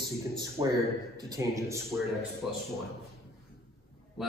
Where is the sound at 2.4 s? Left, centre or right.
Centre.